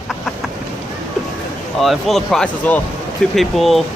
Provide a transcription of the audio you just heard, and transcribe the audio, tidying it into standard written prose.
And for the price as well, 2 people,